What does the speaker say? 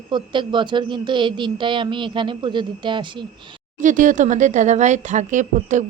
প্রত্যেক বছর কিন্তু এই দিনটাই আমি এখানে পুজো দিতে আসি। যদিও তোমাদের দাদাভাই থাকে, প্রত্যেক।